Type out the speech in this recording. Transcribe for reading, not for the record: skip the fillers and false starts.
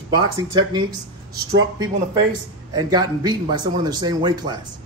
Boxing techniques, struck people in the face, and gotten beaten by someone in their same weight class.